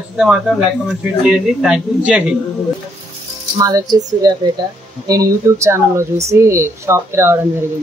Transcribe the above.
నచ్చితే మాత్రం like, comment, share చేయండి. Thank you. జై హింద్. మాది వచ్చేసి సూర్యాపేట. నేను యూట్యూబ్ ఛానల్లో చూసి షాప్కి రావడం జరిగింది.